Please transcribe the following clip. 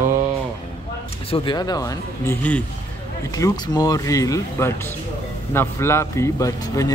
Oh. So the other one ni hii. It looks more real but na flappy, but venye.